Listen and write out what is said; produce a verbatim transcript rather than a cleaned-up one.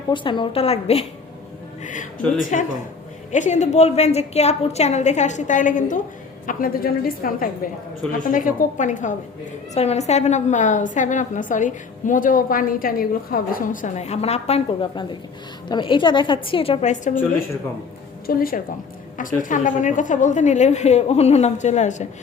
করছে আমি, ওটা লাগবে। বুঝছেন? চল্লিশের কম। এসে কিন্তু বলবেন যে কেয়াপুর চ্যানেল দেখে আসছি, তাইলে কিন্তু আপনাদের জন্য ডিসকাউন্ট থাকবে। আপনাদেরকে কোক পানি খাওয়াবে, সরি মানে seven up, seven up না, সরি, মোজো পানি টানি এগুলো খাওয়াবে, সমস্যা নাই, আমার আপ্যায়ন করবে আপনাদেরকে। তবে এটা দেখাচ্ছি, এটার প্রাইসটা বলবেন। চল্লিশের কম। চল্লিশের কম। আসলে ঠান্ডা পানির কথা বলতে নিলে অন্য নাম চলে আসে।